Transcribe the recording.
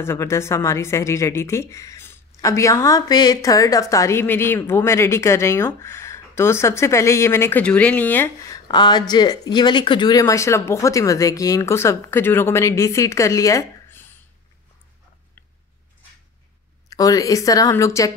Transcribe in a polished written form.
ज़बरदस्त हमारी सहरी रेडी थी। अब यहाँ पे थर्ड अफ्तारी मेरी वो मैं रेडी कर रही हूँ। तो सबसे पहले ये मैंने खजूरें ली हैं। आज ये वाली खजूरें माशाल्लाह बहुत ही मज़े की हैं। इनको सब खजूरों को मैंने डीसीड कर लिया है और इस तरह हम लोग चेक।